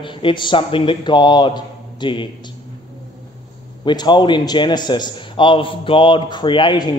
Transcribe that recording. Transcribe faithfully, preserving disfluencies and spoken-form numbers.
It's something that God did. We're told in Genesis of God creating